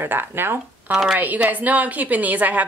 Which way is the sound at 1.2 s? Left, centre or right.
Right.